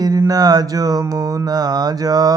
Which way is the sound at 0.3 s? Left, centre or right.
Right.